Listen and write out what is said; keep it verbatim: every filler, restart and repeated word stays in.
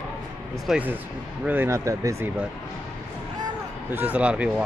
This place is really not that busy, but there's just a lot of people walking.